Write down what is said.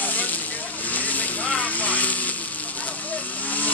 Vem cá, rapaz.